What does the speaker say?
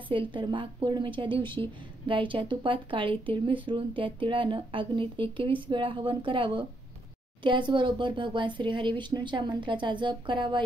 असेल तर माघ पौर्णिमेच्या दिवशी गायीच्या तुपात काळे तीळ मिसळून त्या तिळानं अग्नीत 21 वेळा हवन करावं. त्याचबरोबर भगवान श्री हरिविष्णूंच्या मंत्राचा जप करावा.